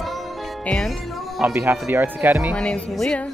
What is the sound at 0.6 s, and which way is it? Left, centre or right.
Music, centre.